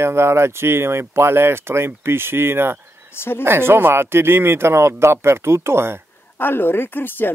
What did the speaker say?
Andare al cinema, in palestra, in piscina. Insomma, ti limitano dappertutto. Allora, il cristiano.